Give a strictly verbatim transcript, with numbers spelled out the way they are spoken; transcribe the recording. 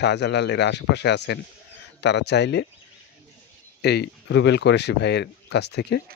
শাহজালালের আশেপাশে আছেন, তারা চাইলে এই রুবেল কোরেশি ভাইয়ের কাছ থেকে।